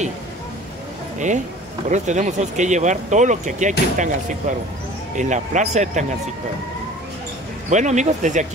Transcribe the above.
Por eso tenemos que llevar todo lo que aquí hay en Tangancícuaro, en la plaza de Tangancícuaro. Bueno, amigos, desde aquí.